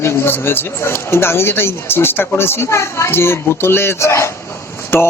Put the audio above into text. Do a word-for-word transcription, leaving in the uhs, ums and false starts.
Use হয়েছে। কিন্তু আমি যেটা চেষ্টা করেছি যে বোতলের টপ।